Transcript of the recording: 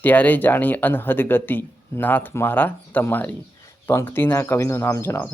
ત્યારે જાણી અનહદ ગતિ નાથ મારા તમારી. પંક્તિના કવિનું નામ જણાવો.